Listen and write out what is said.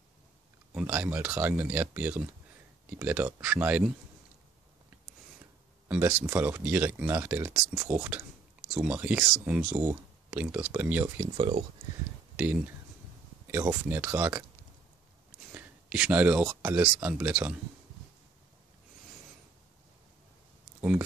Und einmal tragenden Erdbeeren die Blätter schneiden. Im besten Fall auch direkt nach der letzten Frucht. So mache ich's und so bringt das bei mir auf jeden Fall auch den erhofften Ertrag. Ich schneide auch alles an Blättern.